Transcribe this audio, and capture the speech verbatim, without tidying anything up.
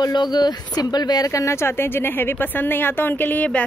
लोग simple where करना चाहते हैं, जिन्हें हैवी पसंद नहीं आता, उनके लिए बेस्ट।